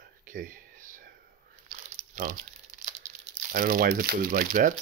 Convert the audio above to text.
Okay, so, oh, I don't know why they put it like that.